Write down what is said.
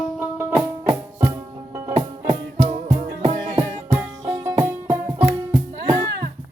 সঙ্গী হলে।